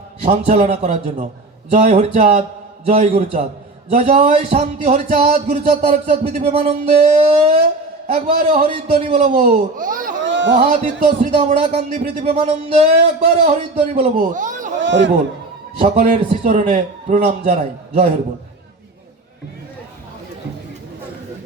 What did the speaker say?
সঞ্চালনা করার জন্য। জয় হরিচাঁদ, জয় গুরুচাঁদ, জয় জয় শান্তি হরিচাঁদ গুরুচাঁদ তারকচাঁদ প্রীতি প্রেমানন্দে একবার হরিধ্বনি বলব। মহাতীর্থ শ্রীধাম ওড়াকান্দি প্রীতি প্রেমানন্দে একবার হরিধ্বনি বলবো। হরি বল। সকলের শ্রীচরণে প্রণাম জানাই। জয় হরি বল।